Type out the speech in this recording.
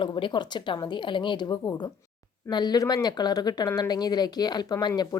മുളക് പൊടി കുറച്ചിട്ടാൽ മതി, അല്ലെങ്കിൽ എരിവ് കൂടും. നല്ലൊരു മഞ്ഞ കളർ കിട്ടണമെന്നുണ്ടെങ്കിൽ ഇതിലേക്ക് അല്പം മഞ്ഞൾപ്പൊടി.